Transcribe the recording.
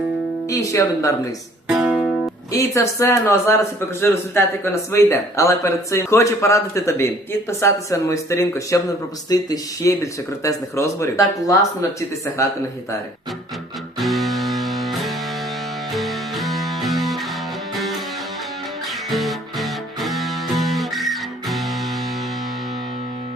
І ще один удар вниз. І це все, ну а зараз я покажу результат, як у нас вийде. Але перед цим хочу порадити тобі підписатися на мою сторінку, щоб не пропустити ще більше крутезних розборів та класно навчитися грати на гітарі.